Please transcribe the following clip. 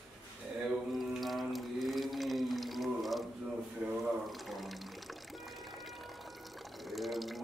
Ebumnandini kulapho fela khona.